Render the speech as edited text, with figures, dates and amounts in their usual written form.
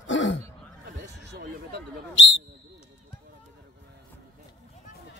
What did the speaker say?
Vabbè, adesso ci sono gli open, tanto gli open. Bruno, può provare a vedere come.